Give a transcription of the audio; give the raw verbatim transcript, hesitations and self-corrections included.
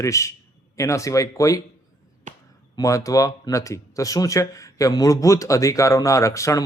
ત્રીસ. એના સિવાય કોઈ મહત્વ નથી. તો શું છે કે મૂળભૂત અધિકારોના રક્ષણ.